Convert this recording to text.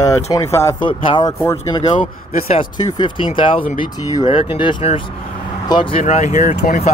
25-foot power cord's gonna go. This has two 15,000 BTU air conditioners. Plugs in right here, 25.